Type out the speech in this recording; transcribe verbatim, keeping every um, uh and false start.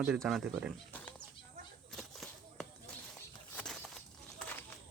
আমাদের জানাতে পারেন।